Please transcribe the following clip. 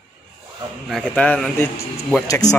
Nah, kita nanti buat cek sound.